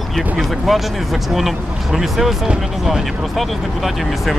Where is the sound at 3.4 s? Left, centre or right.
Centre.